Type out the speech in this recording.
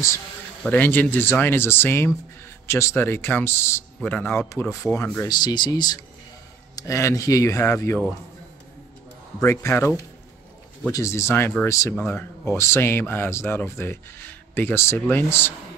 But the engine design is the same, just that it comes with an output of 400 cc's. And here you have your brake pedal, which is designed very similar or same as that of the bigger siblings.